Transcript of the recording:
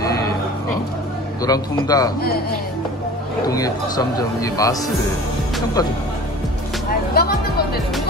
어? 노랑통닭 네. 동해 북삼점 이 맛을 평가 좀. 아, 누가 만든 건데.